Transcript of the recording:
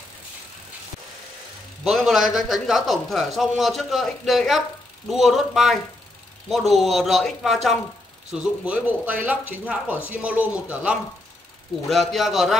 Vâng, em vừa này đánh giá tổng thể xong chiếc XDS Dual Road Bike model RX 300 sử dụng với bộ tay lắc chính hãng của Shimano 105, củ đề Tiagra.